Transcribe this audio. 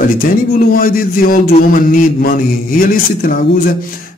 التاني بيقول why did the old woman need money؟ هي ليه الست العجوزة؟